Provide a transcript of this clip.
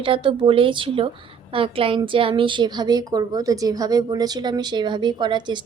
এটা তো বলেই ছিল ক্লায়েন্ট যে আমি সেভাবেই করব, তো যেভাবে বলেছিল আমি সেভাবেই করার চেষ্টা।